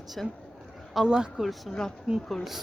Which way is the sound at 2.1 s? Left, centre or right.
Centre.